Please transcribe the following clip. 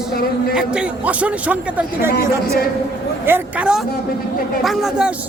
একটি অশনি সংকেতের দিকে এগিয়ে যাচ্ছে। এর কারণ বাংলাদেশ।